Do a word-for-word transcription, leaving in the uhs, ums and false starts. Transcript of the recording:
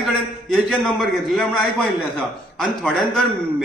कडेन हेचे नंबर घेतलेले म्हणून आयकून आयिल्ले आसा. आनी थोड्यान तर.